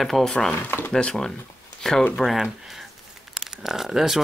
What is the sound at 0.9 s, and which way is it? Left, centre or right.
Speech, centre.